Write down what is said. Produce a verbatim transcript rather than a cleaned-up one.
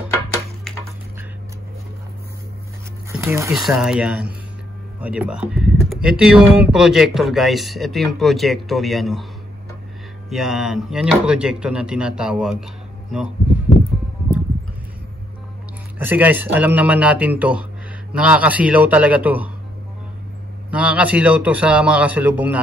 Ito yung isa, yan. O, diba? Ito yung projector guys. Ito yung projector, yan o. Yan. Yan yung projector na tinatawag, no? Kasi guys, alam naman natin to. Nakakasilaw talaga to. Nakakasilaw to sa mga kasalubong natin.